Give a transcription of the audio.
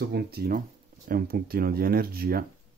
Questo puntino è un puntino di energia.